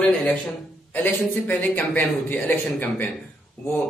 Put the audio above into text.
Election से पहले campaign होती है, इलेक्शन कैंपेन। वो।